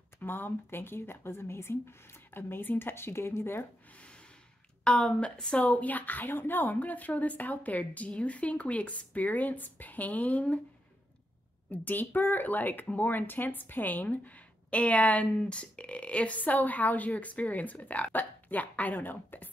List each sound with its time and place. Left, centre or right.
0.2 s speech: left
3.9 s snort: left
4.8 s a woman's voice: centre
5.6 s speech: left
11.7 s speech: left